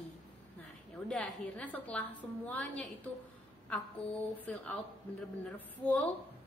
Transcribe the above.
Nah, ya udah, akhirnya setelah semuanya itu aku fill out bener-bener full.